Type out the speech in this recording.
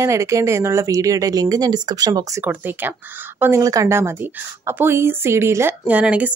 എടുക്കേണ്ടത് എന്നുള്ള വീഡിയോയുടെ ലിങ്ക് ഞാൻ ഡിസ്ക്രിപ്ഷൻ ബോക്സിൽ കൊടുത്തേക്കാം. അപ്പോൾ നിങ്ങൾ കണ്ടാൽ മതി. അപ്പോൾ ഈ CD-യിൽ ഞാനാണെങ്കിൽ